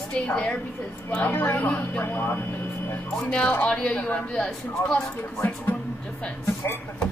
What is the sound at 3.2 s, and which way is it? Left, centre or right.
Speech, centre.